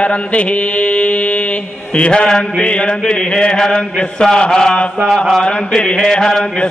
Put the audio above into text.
हरन्ति। इहरन्ति हरन्ति रिहे हरन्ति स्वाहा स्वाहा हरन्ति रिहे हरन्ति।